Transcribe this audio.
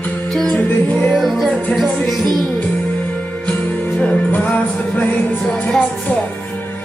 To the hills of Tennessee, across the plains of Texas.